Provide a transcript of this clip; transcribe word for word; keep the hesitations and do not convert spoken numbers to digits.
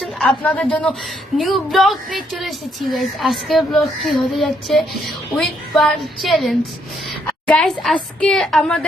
আপনাদের জন্য new blog নিয়ে চলে এসেছি গাইস। আজকের ব্লগটি হতে যাচ্ছে with per challenge. Guys, আজকে আমাদের।